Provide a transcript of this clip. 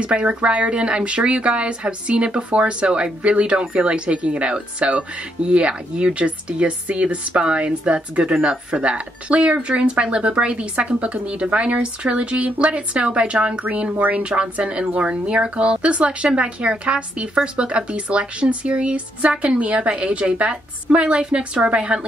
By Rick Riordan. I'm sure you guys have seen it before, so I really don't feel like taking it out. So yeah, you see the spines, that's good enough for that. Layer of Dreams by Libba Bray, the second book in the Diviners trilogy. Let It Snow by John Green, Maureen Johnson, and Lauren Myracle. The Selection by Kiera Cass, the first book of the Selection series. Zack and Mia by AJ Betts. My Life Next Door by Huntley